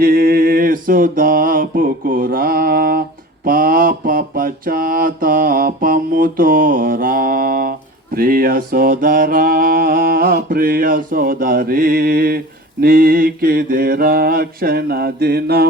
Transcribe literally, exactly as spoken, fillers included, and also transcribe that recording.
యేసు దాపుకురా, పాప పశ్చాత్తాపముతోరా. ప్రియ సోదరా, ప్రియ సోదరి, నీకిది రక్షణ దినం.